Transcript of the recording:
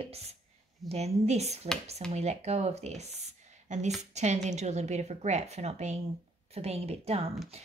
Then this flips and we let go of this. And this turns into a little bit of regret for being a bit dumb.